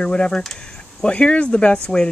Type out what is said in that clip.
Or whatever. Well, here's the best way to